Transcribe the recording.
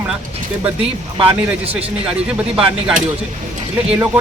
હમણાં તે બધી બહારની રજિસ્ટ્રેશનની ગાડીઓ છે, બધી બહારની ગાડીઓ છે, એટલે એ લોકો.